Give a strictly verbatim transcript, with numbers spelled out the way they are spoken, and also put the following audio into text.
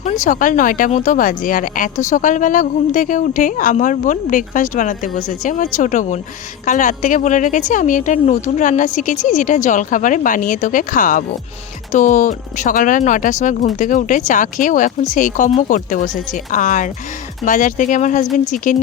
এখন সকাল নয়টা মতো বাজে, আর এত সকালবেলা ঘুম থেকে উঠে আমার বোন ব্রেকফাস্ট বানাতে বসেছে। আমার ছোট বোন কাল রাত থেকে বলে রেখেছে আমি একটা নতুন রান্না শিখেছি, যেটা জলখাবারে বানিয়ে তোকে খাওয়াবো। তো সকালবেলা নয়টার সময় ঘুম থেকে উঠে চা খেয়ে ও এখন সেই কর্ম করতে বসেছে। আর বাজার থেকে আমার হাজব্যান্ড চিকেন।